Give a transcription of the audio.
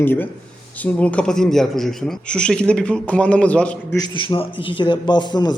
Gibi. Şimdi bunu kapatayım, diğer projeksiyonu. Şu şekilde bir kumandamız var. Güç tuşuna iki kere bastığımız